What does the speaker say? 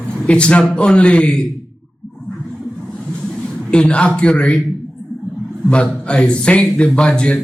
It's not only inaccurate, but I think the budget.